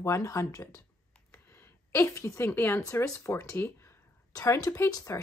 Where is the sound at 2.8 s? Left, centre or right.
Left.